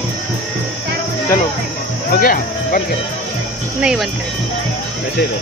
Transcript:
चलो हो गया, बंद करो। नहीं बंद करें। ऐसे ही रहो।